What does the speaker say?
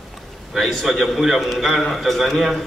Rais wa Jamhuri ya Muungano wa Tanzania.